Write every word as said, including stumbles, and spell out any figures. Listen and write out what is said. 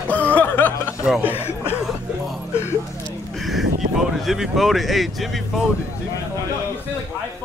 Bro, hold on. He folded. Jimmy folded. Hey, Jimmy folded. Jimmy folded. No, you say like I.